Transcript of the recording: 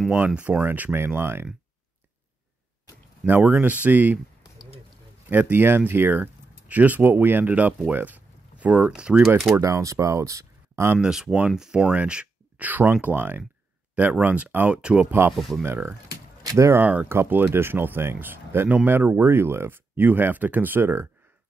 One 4-inch main line. Now we're going to see at the end here just what we ended up with for 3x4 downspouts on this one 4-inch trunk line that runs out to a pop-up emitter. There are a couple additional things that no matter where you live, you have to consider.